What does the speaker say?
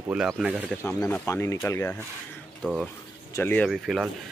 पुल है, अपने घर के सामने में पानी निकल गया है। तो चलिए अभी फ़िलहाल।